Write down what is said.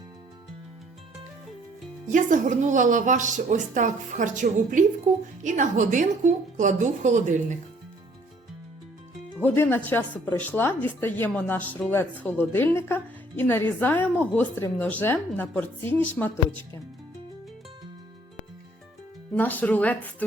Я загорнула лаваш ось так в харчову плівку і на годинку кладу в холодильник. Година часу пройшла, дістаємо наш рулет з холодильника і нарізаємо гострим ножем на порційні шматочки. Наш рулет з